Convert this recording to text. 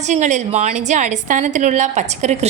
രാജ്യങ്ങളിൽ വാണിജ്യ അടിസ്ഥാനത്തിലുള്ള പച്ചക്കറി.